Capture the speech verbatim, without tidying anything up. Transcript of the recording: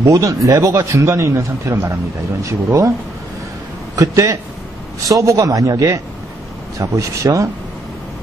모든 레버가 중간에 있는 상태를 말합니다. 이런 식으로. 그때 서보가 만약에, 자, 보십시오.